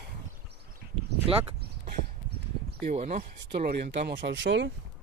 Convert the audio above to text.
Clac. Y bueno, esto lo orientamos al sol.